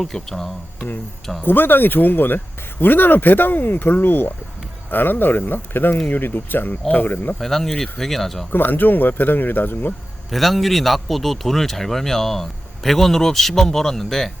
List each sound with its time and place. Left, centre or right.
0.0 s speech: centre
1.4 s speech: left
7.3 s speech: centre
8.5 s speech: left
10.3 s speech: centre